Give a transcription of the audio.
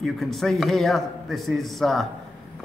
You can see here, this is